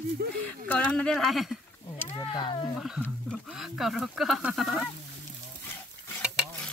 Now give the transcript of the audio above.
Kaus no thiab lais. Kaus rau koj.